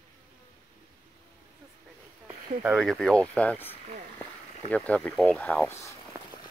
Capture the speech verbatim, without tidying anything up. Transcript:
This is pretty good. How do we get the old fence? Yeah. I think you have to have the old house.